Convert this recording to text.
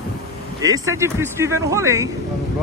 Esse é difícil de ver no rolê, hein?